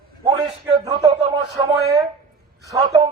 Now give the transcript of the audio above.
পুলিশকে দ্রুততম সময়ে স্বতন্ত্র।